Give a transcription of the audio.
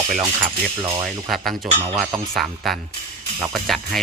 ไปลองขับเรียบร้อย ลูกค้าตั้งโจทย์มาว่าต้อง 3 ตัน เราก็จัดให้